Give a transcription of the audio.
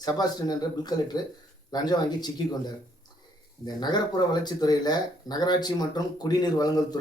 செபாஸ்டின் என்ற bill collector லஞ்சம் வாங்கி சிக்கி கொண்டார். இந்த நகர்ப்புற வளர்ச்சித்துறையில் நகராட்சி மற்றும் குடிநீர் வழங்கல் துறை.